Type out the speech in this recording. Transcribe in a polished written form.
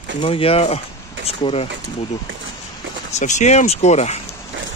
Но я скоро буду. Совсем скоро.